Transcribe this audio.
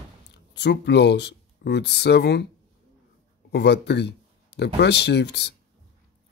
2 plus root 7 over 3. Then press shift.